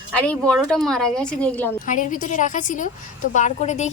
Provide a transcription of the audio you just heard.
আর এই বড়টা মারা গেছে দেখলাম, হাঁড়ির ভিতরে রাখা ছিল, তো বার করে দেখি।